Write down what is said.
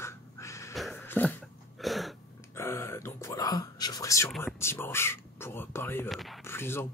Donc voilà, je ferai sûrement un dimanche pour parler plus en